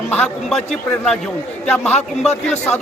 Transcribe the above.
महाकुंभाची प्रेरणा घेऊन त्या महाकुंभातील साधू.